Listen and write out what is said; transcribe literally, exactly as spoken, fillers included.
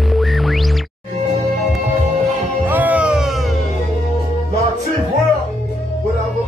Latif, what up? Whatever.